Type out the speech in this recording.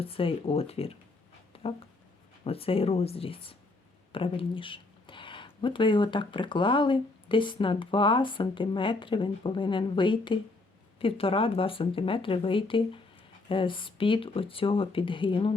Оцей отвір, так? Оцей розріз, правильніше. От ви його так приклали, десь на 2 см він повинен вийти, 1,5-2 см вийти з-під оцього підгину.